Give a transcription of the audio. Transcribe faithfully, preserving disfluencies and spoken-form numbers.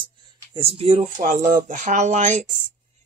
It's beautiful. I love the highlights.